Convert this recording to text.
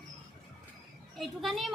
এইটুখানি।